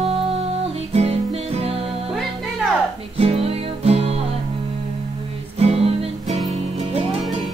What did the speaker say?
Equipment up. Equipment up. Make sure your water is warm and clean.